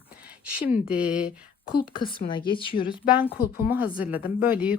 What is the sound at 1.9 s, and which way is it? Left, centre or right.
Speech, centre.